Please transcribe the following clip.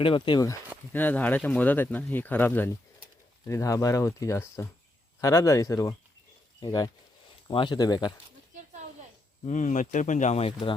इकडे बघते बघा, इथे ना झाडाच्या मधात आहेत ना, ही खराब झाली. तरी 10-12 होती जास्त, खराब झाली सर्व. हे काय वास येतो बेकार. मच्छर पण जाम आहे इकडं.